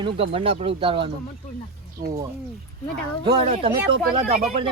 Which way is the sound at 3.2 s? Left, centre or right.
Centre.